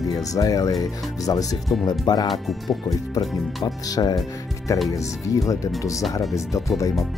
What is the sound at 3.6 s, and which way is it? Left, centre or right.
Speech, left.